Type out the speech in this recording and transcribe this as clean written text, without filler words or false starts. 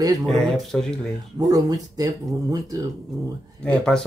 Morou professor de inglês. Morou muito tempo, muito. Passou.